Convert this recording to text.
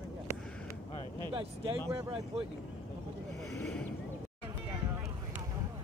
All right, hey, You guys stay wherever I put you.